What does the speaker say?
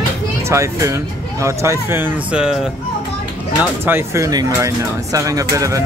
Typhoon. Our typhoon's not typhooning right now. It's having a bit of a